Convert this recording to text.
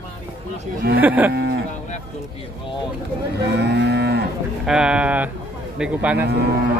Niku panas.